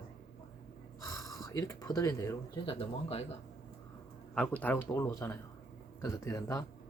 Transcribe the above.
하, 이렇게 퍼드리는데 여러분 진짜 너무한 거 아이가? 알고 달고 또 올라오잖아요. 그래서 어떻게 된다?